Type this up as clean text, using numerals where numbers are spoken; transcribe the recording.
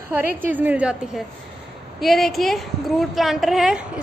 हर एक चीज़ मिल जाती है। ये देखिए ग्रूट प्लांटर है।